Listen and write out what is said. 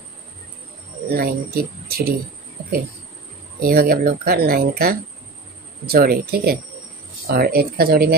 93। Okay, ये हो गया आप लोग का 9 का जोड़ी, ठीक है। और 8 का जोड़ी में।